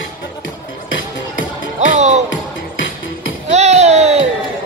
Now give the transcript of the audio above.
Uh-oh. Hey!